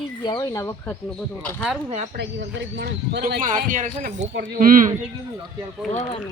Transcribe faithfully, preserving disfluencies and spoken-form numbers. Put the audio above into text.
ગયા હોય ને વખતનું બધું તો સારું હોય, આપણા જેવા ગરીબ માણસ ફરવા ટૂંકમાં અત્યારે છે ને બપોર જેવો સમય થઈ ગયો છે ને, અત્યારે કોઈ જવાનું.